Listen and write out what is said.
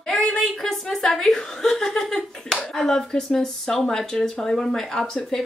Very late Christmas, everyone! I love Christmas so much. It is probably one of my absolute favorite